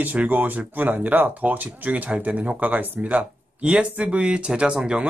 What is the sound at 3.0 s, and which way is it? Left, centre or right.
Speech, right.